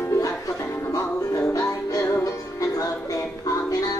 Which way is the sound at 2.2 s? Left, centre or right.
Left.